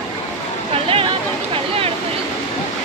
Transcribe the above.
കള്ള് കാണാത്തവർക്ക് കള്ള് കാണുമ്പോൾ ഒരു.